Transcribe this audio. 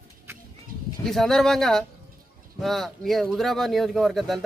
ఈ సందర్భంగా మా హుజురాబాద్ నియోజకవర్గ దళిత